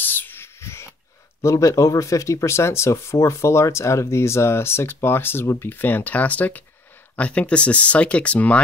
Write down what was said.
A little bit over 50%, so 4 full arts out of these 6 boxes would be fantastic. I think this is Psychic's.